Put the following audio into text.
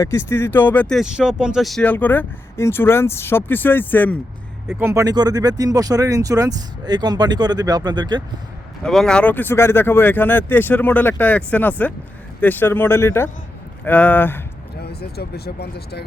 কিস্তি দিতে হবে 2350 রিয়াল করে। ইন্স্যুরেন্স সব কিছুই সেম এই কোম্পানি করে দিবে। 3 বছরের ইন্স্যুরেন্স এই কোম্পানি করে দিবে আপনাদেরকে। এবং আরও কিছু গাড়ি দেখাবো। এখানে 23-এর মডেল একটা এক্সেন আছে, 23-এর মডেল এটা। এটা হচ্ছে 2450 টাকা।